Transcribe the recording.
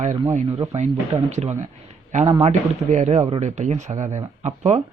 1000மோ 500 fine போட்டு அனுப்பிச்சிடுவாங்க. ஏன்னா மாட்டி கொடுத்தது யார்? அவருடைய பையன் சகாதேவன். அப்போது.